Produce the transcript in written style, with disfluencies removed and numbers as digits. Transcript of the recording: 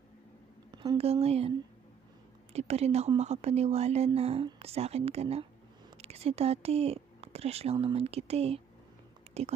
Hanggang ngayon, di pa rin ako makapaniwala na sa akin ka na. Kasi dati, crush lang naman kita eh. Di ko